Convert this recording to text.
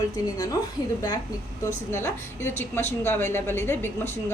ಹೇಳ್ತೀನಿ ನಾನು. ಇದು ಬ್ಯಾಕ್ ತೋರಿಸಿದ್ನಲ್ಲ, ಇದು ಚಿಕ್ಕ ಮಷಿನ್ಗೆ ಅವೈಲೇಬಲ್ ಇದೆ, ಬಿಗ್ ಮಷಿನ್ಗೆ.